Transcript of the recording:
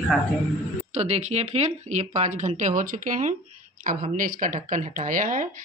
दिखाते हैं। तो देखिए फिर ये 5 घंटे हो चुके हैं। अब हमने इसका ढक्कन हटाया है।